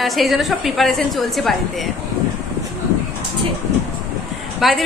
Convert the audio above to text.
সেই জন্য সব প্রিপারেশন চলছে বাড়িতে। বাড়িতে।